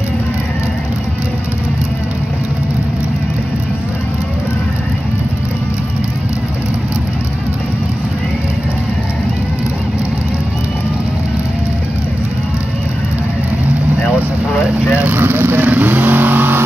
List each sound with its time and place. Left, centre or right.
15.0 s vehicle: right